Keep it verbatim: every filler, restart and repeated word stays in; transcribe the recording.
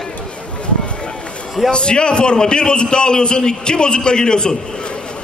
Siyah, Siyah forma, bir bozuk daha alıyorsun, iki bozukla geliyorsun.